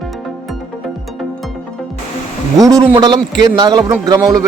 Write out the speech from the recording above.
గూడూరు మండలం కె నాగలాపురం గ్రామంలో.